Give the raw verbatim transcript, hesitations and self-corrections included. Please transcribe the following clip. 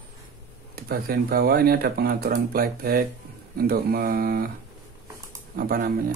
Di bagian bawah ini ada pengaturan playback untuk me, apa namanya?